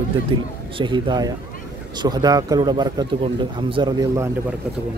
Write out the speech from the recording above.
യുദ്ധത്തിൽ ഷഹീദായ ശുഹദാക്കളുടെ ബർക്കത്ത് കൊണ്ട്, ഹംസ റളിയല്ലാഹുവിന്റെ ബർക്കത്ത് കൊണ്ട്.